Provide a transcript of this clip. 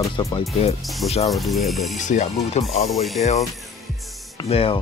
And stuff like that. Wish I would do that, but you see I moved him all the way down. Now,